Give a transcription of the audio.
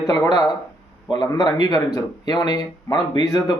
కూడా వాళ్ళందరూ అంగీకరించరు. ఏమని? మనం బీజేపీతో.